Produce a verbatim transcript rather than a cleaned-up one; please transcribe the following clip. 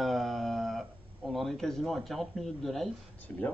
Euh, on en est quasiment à quarante minutes de live. C'est bien.